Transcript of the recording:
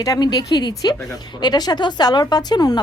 এটা আমি দেখিয়ে দিচ্ছি। এটার সাথেও সালোয়ার পাচ্ছেন, ওড়না।